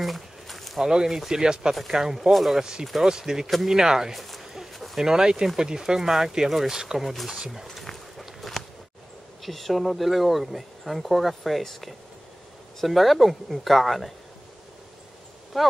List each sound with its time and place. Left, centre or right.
0.0 s a sound: centre
0.7 s speech: centre
2.6 s speech: centre
4.1 s a sound: centre
5.0 s speech: centre
7.1 s speech: centre
7.3 s speech: centre
7.8 s walk: centre
9.4 s speech: centre
15.5 s speech: centre